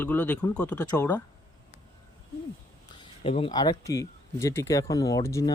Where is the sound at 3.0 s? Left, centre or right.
Left.